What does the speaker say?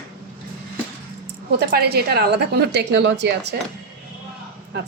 হতে পারে যে এটার আলাদা কোনো টেকনোলজি আছে।